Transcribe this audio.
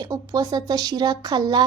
उपवासाचा शिरा खाल्ला.